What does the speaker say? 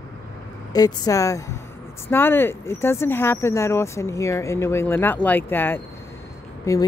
It doesn't happen that often here in New England. Not like that. I mean,